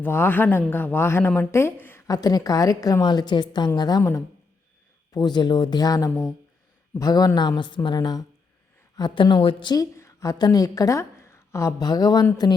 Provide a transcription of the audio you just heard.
వాహనంగా, వాహనం అంటే అతని కార్యక్రమాలు చేస్తాం కదా మనం, పూజలు, ధ్యానము, భగవన్నామస్మరణ. అతను వచ్చి అతను ఇక్కడ ఆ భగవంతుని.